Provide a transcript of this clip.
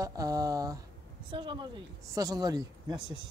À Saint-Jean-d'Angély. Saint-Jean-d'Angély. Merci.